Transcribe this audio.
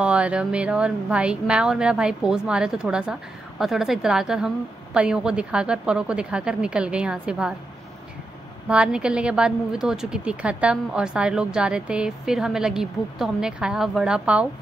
और मैं और मेरा भाई पोज मारे थे थोड़ा सा, और थोड़ा सा इतराकर हम परियों को दिखाकर, परों को दिखाकर निकल गए यहाँ से बाहर। बाहर निकलने के बाद मूवी तो हो चुकी थी ख़त्म और सारे लोग जा रहे थे। फिर हमें लगी भूख तो हमने खाया वड़ा पाव।